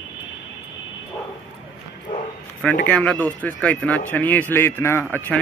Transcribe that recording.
Front camera दोस्तों इसका इतना अच्छा नहीं है, इसलिए इतना अच्छा।